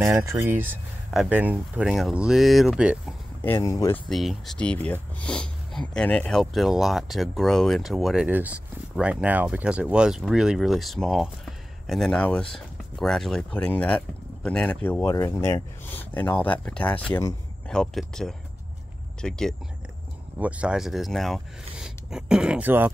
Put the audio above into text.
Banana trees, I've been putting a little bit in with the stevia, and it helped it a lot to grow into what it is right now, because it was really, really small. And then I was gradually putting that banana peel water in there, and all that potassium helped it to get what size it is now. So I'll